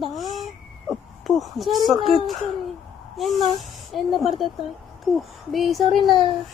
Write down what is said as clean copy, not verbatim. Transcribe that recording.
Apo, sakit. Sorry Na, sorry. Yan na. Yan na parte to. Be, sorry na.